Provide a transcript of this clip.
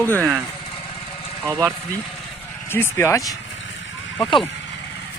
Oluyor yani. Abartı değil. Cins bir ağaç. Bakalım.